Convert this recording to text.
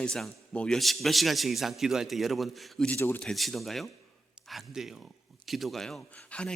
이상, 뭐 몇 시간씩 이상 기도할 때 여러분 의지적으로 되시던가요? 안 돼요. 기도가요, 하나님.